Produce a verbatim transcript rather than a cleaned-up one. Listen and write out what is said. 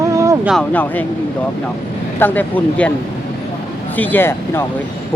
วยาว ยาวแฮงอีหลีดอกพี่น้อง ตั้งแต่พุ่นเย็น สี่แยกพี่น้องเอ้ย.